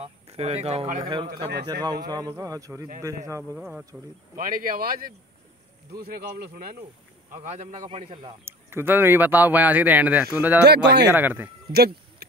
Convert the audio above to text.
तेरे गांव में है रुक्का बजे राव साहब का छोरी बेहिसाब का छोरी। पानी की आवाज दूसरे गांव में सुना नू, अब जमुना का पानी चल रहा। तू तो नहीं बताओ भाई, से रहने दे, तू तो ज्यादा बकवास नहीं करा करते। देख।